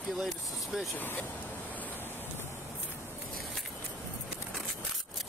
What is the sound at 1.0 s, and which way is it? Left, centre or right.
Speech, left.